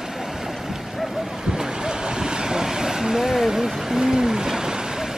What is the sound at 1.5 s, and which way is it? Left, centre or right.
Waves, right.